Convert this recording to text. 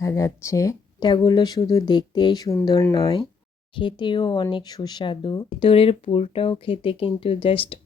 যাচ্ছে। পিঠাগুলো শুধু দেখতেই সুন্দর নয়, খেতেও অনেক সুস্বাদু। ভেতরের পুরটাও খেতে কিন্তু জাস্ট।